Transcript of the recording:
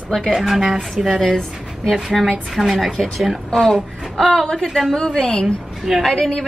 Look at how nasty that is. We have termites come in our kitchen. Oh, look at them moving. Yeah. I didn't even